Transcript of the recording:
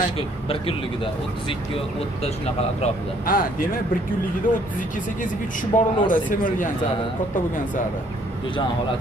Bir kunligida 32, 30 shunaqa atrofida. Ha, demak, bir kunligida 32 sekin sekin tushib boraveradi, semirgan sari, katta bo'lgan sari. Jo'jani holati.